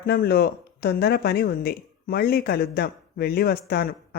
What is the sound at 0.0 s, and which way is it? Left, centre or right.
Speech, left.